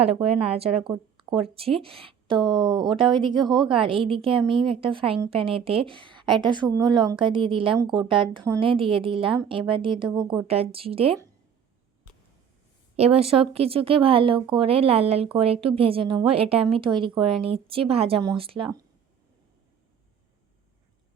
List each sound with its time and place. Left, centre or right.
0.0 s a woman's voice: centre
13.1 s a woman's voice: centre